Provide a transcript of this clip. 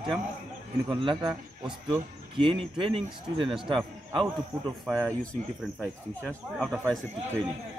In Consolata Hospital, Kieni, training students and staff how to put off fire using different fire extinguishers after fire safety training.